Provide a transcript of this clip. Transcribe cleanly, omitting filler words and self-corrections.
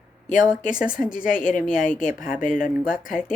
여호와께서 선지자 예레미야에게 바벨론과 갈대.